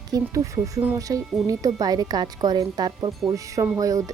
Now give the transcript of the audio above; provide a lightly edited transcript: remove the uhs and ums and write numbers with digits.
কিন্তু শ্বশুরমশাই উনি তো বাইরে কাজ করেন, তারপর পরিশ্রম হয়।